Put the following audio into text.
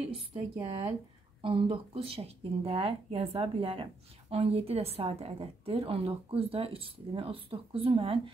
Üstə gəl 19 şəklində yaza bilərəm. 17 də sadə ədəddir, 19 da 3-dür. Demək, 39-u mən